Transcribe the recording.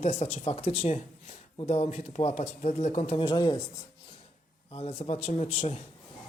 Testa, czy faktycznie udało mi się to połapać. Wedle kątomierza jest. Ale zobaczymy, czy.